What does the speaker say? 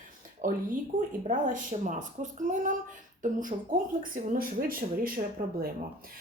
Олійку і брала ще маску з кмином, тому що в комплексі воно швидше вирішує проблему.